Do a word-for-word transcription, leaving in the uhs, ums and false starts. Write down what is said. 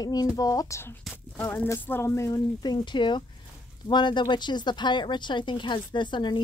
Lightning bolt. Oh, and this little moon thing too. One of the witches, the pirate witch, I think, has this underneath.